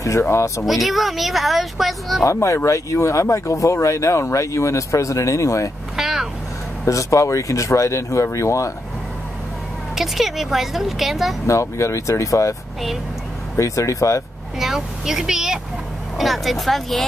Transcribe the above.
Because you're awesome. Would you vote me if I was president? I might write you in. I might go vote right now and write you in as president anyway. How? There's a spot where you can just write in whoever you want. Kids can't be president, can they? Nope, you got to be 35. Same. Are you 35? No, you could be it. You're not 35 yet.